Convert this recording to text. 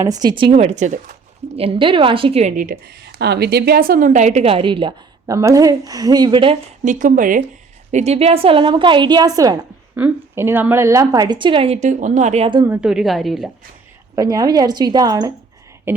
Stitching പഠിച്ചത്, എന്റെ ഒരു വാശിക്ക് വേണ്ടിയിട്ട്. വിദ്യാഭ്യാസമൊന്നും ഉണ്ടായിട്ട് കാര്യമില്ല. നമ്മൾ ഇവിടെ നിൽക്കുമ്പോൾ വിദ്യാഭ്യാസമല്ല, നമുക്ക് ഐഡിയാസ് വേണം. ഇനി നമ്മളെല്ലാം പഠിച്ചു കഴിഞ്ഞിട്ട് ഒന്നും അറിയാതെ നിന്നിട്ട് ഒരു കാര്യമില്ല. അപ്പം ഞാൻ വിചാരിച്ചു ഇതാണ്.